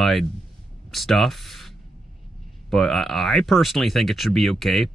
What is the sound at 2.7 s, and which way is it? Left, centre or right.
Speech, centre.